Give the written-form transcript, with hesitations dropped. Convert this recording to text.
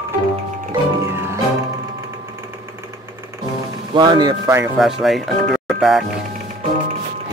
Yeah. Well, I need to find a flashlight. I can be right back.